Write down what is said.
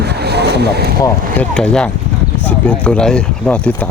สำหรับพ่อเพชรไก่ย่างสิเป็นตัวใดรอติดตาม